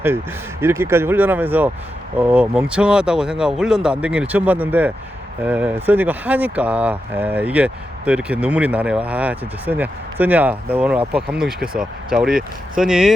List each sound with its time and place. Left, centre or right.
0.6 s speech: centre